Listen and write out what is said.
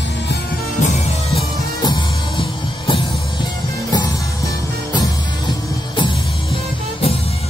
(no speech)